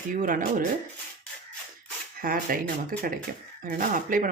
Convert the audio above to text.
பியூரான ஒரு hair dye நமக்கு கிடைக்கும். இல்லைன்னா அப்ளை பண்ண.